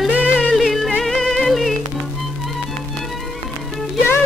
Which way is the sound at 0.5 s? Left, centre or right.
Centre.